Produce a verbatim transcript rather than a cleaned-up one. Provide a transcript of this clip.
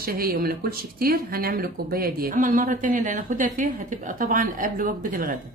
شهية وما ناكلش كتير هنعمل الكوباية دي. اما المرة التانية اللي هناخدها فيها هتبقى طبعا قبل وجبة الغداء.